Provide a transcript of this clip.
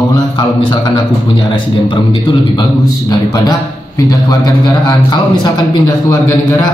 Lah kalau misalkan aku punya resident permit itu lebih bagus daripada pindah kewarganegaraan. Kalau misalkan pindah kewarganegaraan.